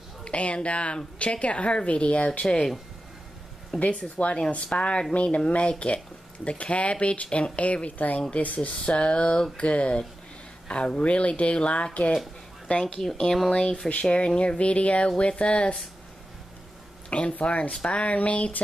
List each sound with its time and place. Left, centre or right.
0.2 s a woman's voice: left
2.4 s speech: centre
3.8 s a woman's voice: left
17.3 s speech: left